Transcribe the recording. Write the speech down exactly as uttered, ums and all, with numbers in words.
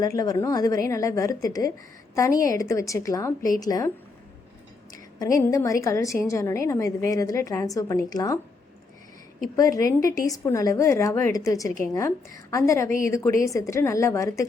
கலரில் வரணும். அது வரையும் நல்லா வறுத்துட்டு தனியாக எடுத்து வச்சுக்கலாம் பிளேட்டில். பாருங்கள், இந்த மாதிரி கலர் சேஞ்ச் ஆனோடனே நம்ம இது வேறு இதில் ட்ரான்ஸ்ஃபர் பண்ணிக்கலாம். இப்போ ரெண்டு டீஸ்பூன் அளவு ரவை எடுத்து வச்சுருக்கேங்க. அந்த ரவையை இது கூடயே சேர்த்துட்டு நல்லா வறுத்து.